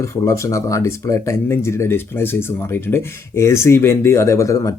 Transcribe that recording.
Full ഓപ്ഷനകത്ത് ആ display 10 ഇഞ്ചിന്റെ display size മാറിയിട്ടുണ്ട്. AC went, അതേപോലെ തന്നെ.